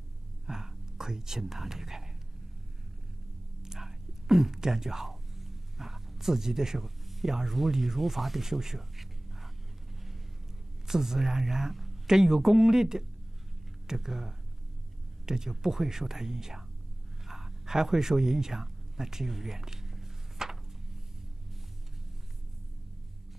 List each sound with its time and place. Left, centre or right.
0.5 s whispering: centre
3.6 s whispering: centre
10.9 s speech: centre
17.3 s a sound: centre